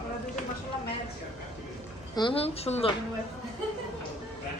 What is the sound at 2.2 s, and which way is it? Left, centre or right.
Speech, centre.